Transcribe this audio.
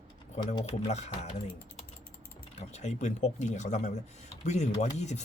เขาเรียกว่าคุ้มราคานั่นเอง เอาใช้ปืนพกยิงกับเขาทำไมวะเนี่ยวิ่ง120